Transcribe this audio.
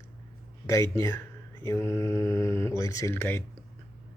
guide niya, yung oil seal guide.